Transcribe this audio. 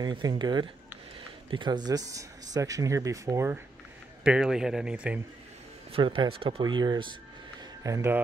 Anything good, because this section here before barely had anything for the past couple of years, and